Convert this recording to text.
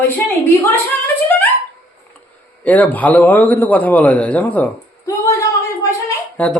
পয়সা নেই, বিয়ে করার সময় মনে ছিল না? এরা ভালোভাবেও কিন্তু কথা বলা যায়, জানো তো। তুমি বলছো আমার কাছে পয়সা নেই। হ্যাঁ।